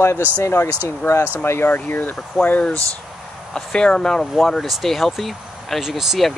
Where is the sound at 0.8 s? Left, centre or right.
Left.